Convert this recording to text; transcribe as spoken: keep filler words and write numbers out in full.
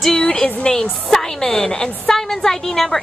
Dude is named Simon, and Simon's I D number